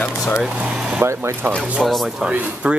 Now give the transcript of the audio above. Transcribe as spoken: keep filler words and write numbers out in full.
I'm sorry. I bite my tongue. Swallow my tongue. Three.